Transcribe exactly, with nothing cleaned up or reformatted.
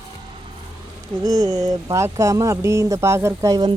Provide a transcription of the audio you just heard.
இது பார்க்காம அப்படி இந்த பாகற்காய் வந்து.